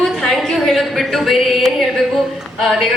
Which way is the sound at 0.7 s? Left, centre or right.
Centre.